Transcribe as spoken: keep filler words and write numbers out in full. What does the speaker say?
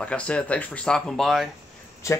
Like I said, thanks for stopping by. Check